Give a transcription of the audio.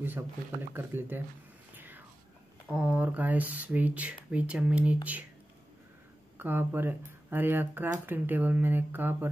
भी सबको कलेक्ट कर लेते हैं। और guys wait a minute, कहाँ पर है? अरे यार क्राफ्टिंग टेबल मैंने कहाँ पर।